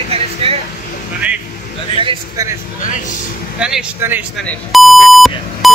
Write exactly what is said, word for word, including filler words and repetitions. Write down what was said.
Tanishq Tanishq Tanish Tanish Tanish Tanish.